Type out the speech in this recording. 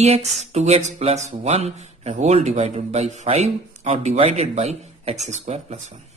X 2x plus 1 whole divided by 5 और divided by x square plus 1।